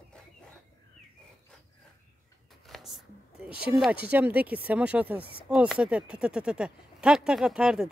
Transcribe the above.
Şimdi açacağım de ki Semoş olsa da ta ta ta ta ta tak tak atardı.